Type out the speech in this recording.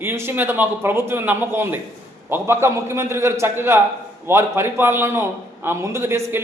ఈ విషయం మీద మాకు ప్రభుత్వం నమ్మకం ఉంది. ఒక పక్క ముఖ్యమంత్రి గారు చక్కగా వారి పరిపాలనను ముందుకు తీసుకెళ్ళి.